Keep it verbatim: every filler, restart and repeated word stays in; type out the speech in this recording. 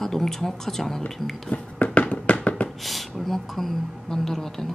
너무 정확하지 않아도 됩니다. 얼만큼 만들어야 되나?